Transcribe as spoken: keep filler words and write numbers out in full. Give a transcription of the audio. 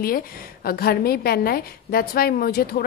लिए घर में ही पहनना है। That's why मुझे थोड़ा।